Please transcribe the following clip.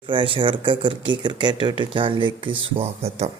പ്രേക്ഷകർക്ക് cricket YouTube ചാനലിലേക്ക് സ്വാഗതം.